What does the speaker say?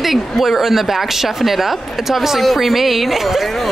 They were in the back chefing it up. It's obviously pre-made. I know.